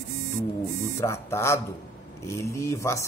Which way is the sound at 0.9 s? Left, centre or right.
Centre.